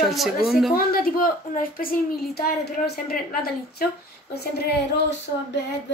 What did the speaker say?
Il La secondo. Seconda tipo una specie di militare, però sempre natalizio, con sempre rosso, vabbè.